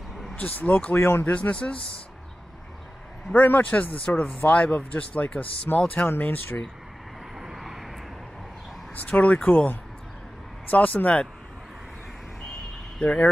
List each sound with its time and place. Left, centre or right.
0.4 s speech: left
0.9 s speech: left
1.2 s speech: left
1.5 s speech: left
3.3 s speech: left
7.3 s vehicle: centre
8.9 s speech: left
10.7 s speech: left
13.0 s speech: left